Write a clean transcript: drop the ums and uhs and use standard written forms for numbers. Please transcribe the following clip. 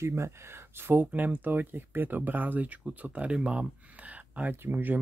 Sfouknem to těch 5 obrázečků, co tady mám, ať můžeme.